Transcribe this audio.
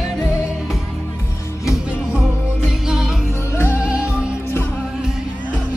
You've been holding on for a long time.